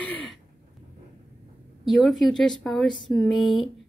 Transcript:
Your future spouse may